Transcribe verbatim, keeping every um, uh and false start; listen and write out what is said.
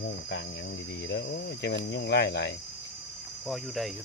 มุ้งกลางหยังดีๆแล้วโอ้ยจะมันยุ่งไล่หลาย พออยู่ได้อยู่.